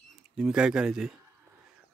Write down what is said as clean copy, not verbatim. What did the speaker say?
तुम्ही काय करायचं आहे?